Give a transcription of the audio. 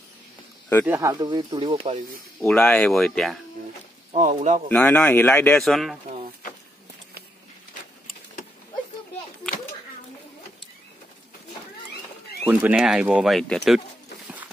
এতিয়া হাতটো তুলিব পাৰিবি। ওলাই আহিব এতিয়া। অ, ওলাব। নহয় নহয়, হিলাই দেচোন। কোনপিনে আহিব বা এতিয়া?